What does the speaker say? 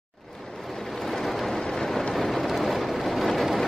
(no speech)